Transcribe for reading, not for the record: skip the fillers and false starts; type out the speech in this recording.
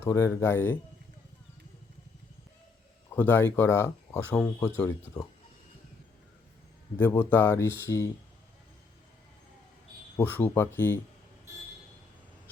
পাথরের গায়ে খোদাই করা অসংখ্য চরিত্র, দেবতা, ঋষি, পশু পাখি।